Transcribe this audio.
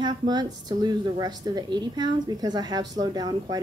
Half months to lose the rest of the 80 pounds because I have slowed down quite